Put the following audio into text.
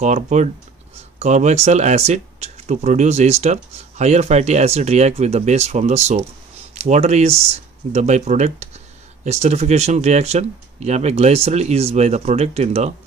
carboxyl acid to produce ester. Higher fatty acid react with the base from the soap. Water is the byproduct. Esterification reaction, यहाँ पे glycerol is by the product in the.